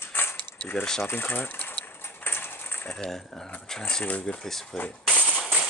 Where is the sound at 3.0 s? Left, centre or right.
Centre.